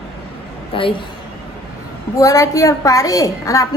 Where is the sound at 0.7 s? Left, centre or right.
Centre.